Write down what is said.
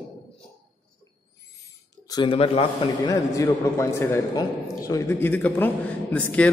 So இந்த மாதிரி lock பண்ணிட்டீங்கன்னா அது ஜீரோ கூட கோயின்சைட் ஆகிருக்கும். ஸோ இதுக்கப்புறம் இந்த ஸ்கேல்.